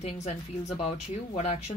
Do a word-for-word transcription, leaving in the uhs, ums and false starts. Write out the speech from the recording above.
Thinks and feels about you, what action.